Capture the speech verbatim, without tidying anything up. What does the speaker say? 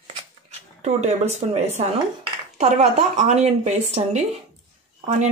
Two table spoon వేసాను. తర్వాత onion paste అండి. ఆనియన్.